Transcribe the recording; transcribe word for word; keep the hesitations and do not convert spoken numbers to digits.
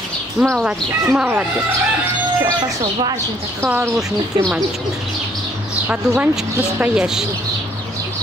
Молодец, молодец. Все, пошел, важно. Хорошенький мальчик. Одуванчик настоящий.